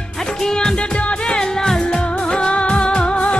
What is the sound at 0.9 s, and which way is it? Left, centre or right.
Music, left.